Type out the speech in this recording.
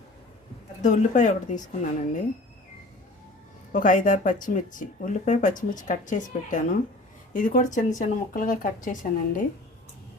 పెద్ద ఉల్లిపాయ ఒకటి తీసుకున్నానండి. ఒక 5-6 పచ్చిమిర్చి, ఉల్లిపాయ పచ్చిమిర్చి కట్ చేసి పెట్టాను. ఇది కూడా చిన్న చిన్న ముక్కలుగా కట్ చేశానండి.